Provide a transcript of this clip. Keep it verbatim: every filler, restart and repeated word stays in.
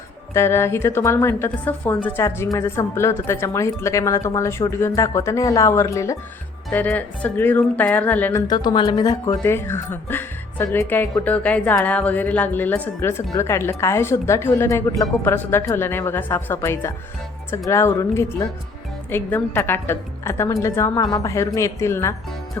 तर इथं तुम्हाला म्हणतं तसं फोनचं चार्जिंग माझं संपलं होतं, त्याच्यामुळे इथलं काही मला तुम्हाला शूट घेऊन दाखवता नाही याला आवरलेलं. तर सगळी रूम तयार झाल्यानंतर तुम्हाला मी दाखवते. सगळे काय कुठं काय जाळ्या वगैरे लागलेलं सगळं सगळं काढलं, काय सुद्धा ठेवलं नाही, कुठला कोपरासुद्धा ठेवला नाही बघा साफसफाईचा. सगळं आवरून घेतलं एकदम टकाटक. आता म्हटलं जेव्हा मामा बाहेरून येतील ना.